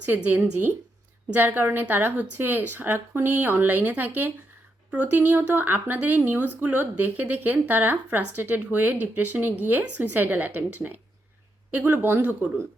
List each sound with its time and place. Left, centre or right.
0.0 s speech: right